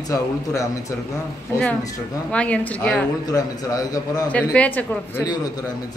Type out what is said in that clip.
உள்துறை அமைச்சருக்கும் ஹவுஸ் மினிஸ்டருக்கும் வாங்கி அனுப்பிச்சிருக்கியா? உள்துறை அமைச்சர், அதுக்கப்புறம் சரி, பேச்ச கொடு. வெளியுறவுத்துறை அமைச்சர்.